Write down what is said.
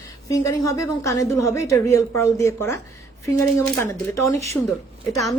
Fingering হবে এবং কানের দুল হবে, এটা রিয়েল পার্ল দিয়ে করা ফিঙ্গারিং এবং কানের দুল। এটা অনেক সুন্দর। এটা আমি